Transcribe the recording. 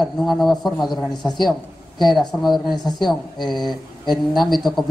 Nunha nova forma de organización, que era a forma de organización en ámbito.